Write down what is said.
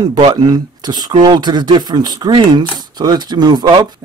button to scroll to the different screens. So let's move up.